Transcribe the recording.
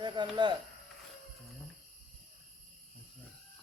കല്ല്.